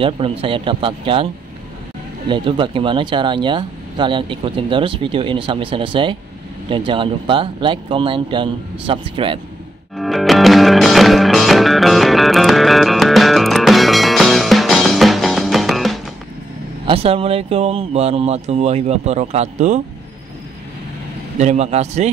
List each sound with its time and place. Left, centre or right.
0.0 s speech: centre
9.9 s music: centre
16.8 s speech: centre
21.4 s speech: right